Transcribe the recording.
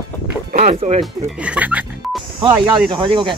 好啦，而家我哋就去呢個嘅。